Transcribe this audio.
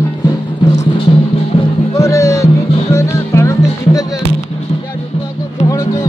ᱯᱚᱨᱮ ᱡᱩᱛ ᱯᱩᱨᱟᱹᱣᱮᱱᱟ, ᱛᱟᱭᱚᱢ ᱛᱮ ᱡᱤᱛᱟᱹ ᱜᱮ ᱭᱟ ᱱᱩᱠᱩ ᱟᱠᱚ ᱦᱚᱲ ᱫᱚ᱾